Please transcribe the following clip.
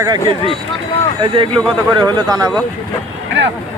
টাকা কেজি। এই যে এগুলো কত করে হলো জানাবো।